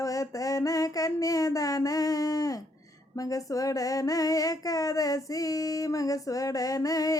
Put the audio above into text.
वतन कन्यादान, मग सोडन एकादशी, मग सोडन.